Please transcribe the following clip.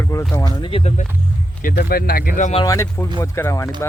ગોળો થવાનો નહીં કેતનભાઈ? કેતનભાઈ નાગીન રમાડવાની, ફૂલ મોજ કરાવવાની.